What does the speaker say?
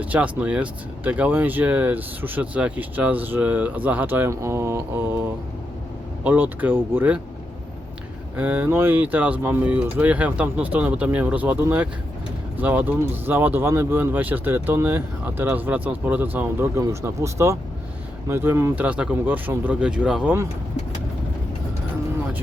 Ciasno jest. Te gałęzie słyszę co jakiś czas, że zahaczają o lotkę u góry. No i teraz mamy już, wyjechałem w tamtą stronę, bo tam miałem rozładunek. Załadowany byłem 24 tony, a teraz wracam z powrotem całą drogą już na pusto. No i tutaj mam teraz taką gorszą drogę dziurawą. No.